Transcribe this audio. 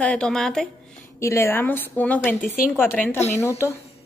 De tomate y le damos unos 25 a 30 minutos.